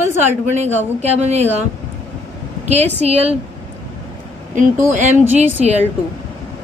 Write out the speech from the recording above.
Salt बनेगा वो क्या बनेगा, KCl into MgCl2।